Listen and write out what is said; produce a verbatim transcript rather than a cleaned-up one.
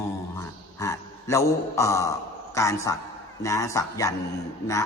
ฮะฮะแล้วเอ่อการสักนะสักยันต์นะ